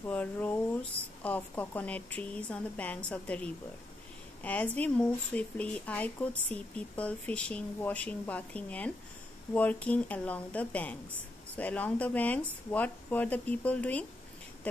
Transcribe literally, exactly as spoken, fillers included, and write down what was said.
Were rows of coconut trees on the banks of the river. As we moved swiftly, I could see people fishing, washing, bathing and working along the banks. So along the banks, what were the people doing? The